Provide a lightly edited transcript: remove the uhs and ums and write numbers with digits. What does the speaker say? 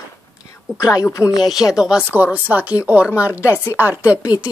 U kraju pun je hedova skoro svaki ormar, desi arte piti.